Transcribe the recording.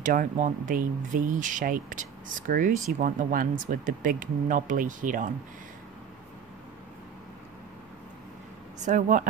Don't want the V-shaped screws, you want the ones with the big knobbly head on. So what